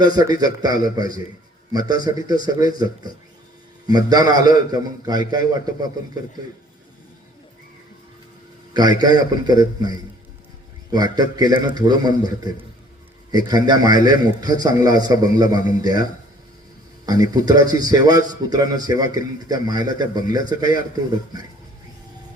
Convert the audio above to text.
साठी जगता आलं पाहिजे. मतासाठी तर सगळेच जगतात. मतदान आलं का मग काय काय वाटप आपण करतोय, काय काय आपण करत नाही. वाटप केल्यानं थोडं मन भरतंय. एखाद्या मायला मोठा चांगला असा बंगला बांधून द्या आणि पुत्राची सेवाच, पुत्रानं सेवा केली तर त्या मायला त्या बंगल्याचा काही अर्थ उरत नाही.